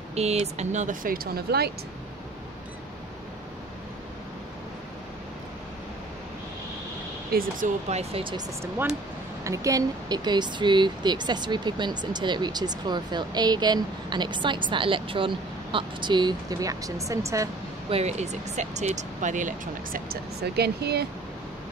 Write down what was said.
Is another photon of light is absorbed by photosystem 1, and again it goes through the accessory pigments until it reaches chlorophyll A again and excites that electron up to the reaction center where it is accepted by the electron acceptor. So again here,